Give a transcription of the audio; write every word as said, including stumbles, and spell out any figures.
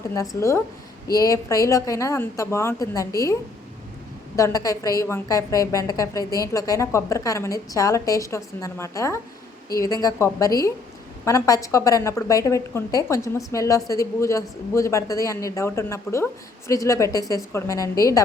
అసలు ఏ ఫ్రైలోకైనా అంత బాగుంటుందండి. దొండకాయ ఫ్రై, వంకాయ ఫ్రై, బెండకాయ ఫ్రై దేంట్లోకైనా కొబ్బరి కారం అనేది చాలా టేస్ట్ వస్తుందన్నమాట. ఈ విధంగా కొబ్బరి మనం పచ్చి కొబ్బరి అన్నప్పుడు బయట పెట్టుకుంటే కొంచెము స్మెల్ వస్తుంది, బూజు బూజు పడుతుంది అన్ని డౌట్ ఉన్నప్పుడు ఫ్రిడ్జ్లో పెట్టేసేసుకోవడమేనండి.